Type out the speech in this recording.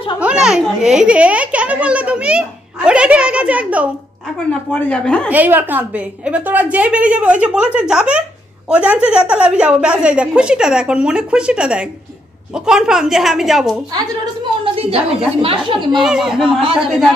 ও নাই, এই রে কেন বললে তুমি? ও রেডি হয়ে গেছে একদম। এখন না, পরে যাবে। হ্যাঁ, এইবার কাঁদবে। এবার তোরা যেই বেরিয়ে যাবে, ওই যে বলেছে যাবে, ও জানছে যে তাহলে আমি যাবো। ব্যাস, এই দেখ খুশিটা দেখ, ওর মনে খুশিটা দেখ। ও কনফার্ম যে হ্যাঁ আমি যাবো। আজ তুমি অন্যদিন যাবে, মার সঙ্গে, মার সাথে।